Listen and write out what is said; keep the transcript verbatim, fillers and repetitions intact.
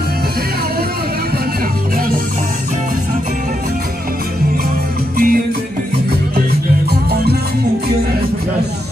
Ihe ahụrụ n'abalị a. Yes.